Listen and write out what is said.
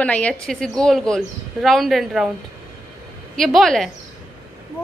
बनाइए अच्छी सी, गोल गोल, round and round. ये बॉल है।